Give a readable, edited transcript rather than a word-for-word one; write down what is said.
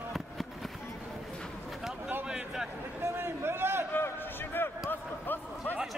Kaptırma yeter. Beklemeyin beyler. Şişirme yok. Basma, basma, basma.